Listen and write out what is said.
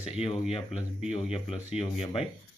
ए हो गया plus B हो गया प्लस सी हो गया बाई।